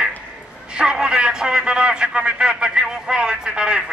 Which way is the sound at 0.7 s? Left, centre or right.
Centre.